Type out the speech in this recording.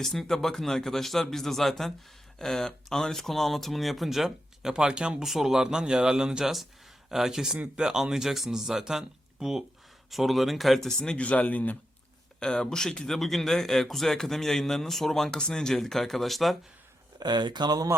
Kesinlikle bakın arkadaşlar. Biz de zaten analiz konu anlatımını yaparken bu sorulardan yararlanacağız. Kesinlikle anlayacaksınız zaten bu soruların kalitesini, güzelliğini. Bu şekilde bugün de Kuzey Akademi Yayınları'nın soru bankasını inceledik arkadaşlar. Kanalıma